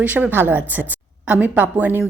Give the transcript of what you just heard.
সবাই ভালো আছে। আমি পাপুয়া নিউ